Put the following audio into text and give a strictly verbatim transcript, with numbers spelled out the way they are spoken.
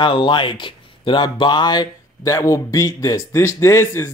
I like that I buy that will beat this. This, this is